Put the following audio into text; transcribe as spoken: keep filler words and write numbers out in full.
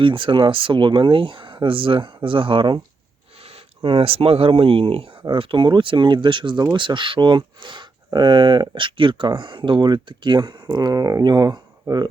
Вінсена солом'яний з загаром. Е, Смак гармонійний. Е, В тому році мені дещо здалося, що е, шкірка доволі таки е, в нього.